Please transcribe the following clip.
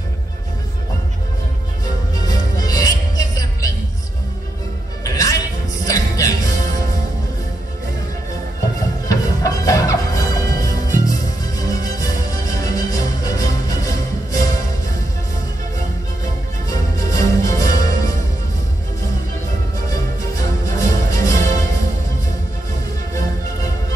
Led the Zeppelins. Blind Circus.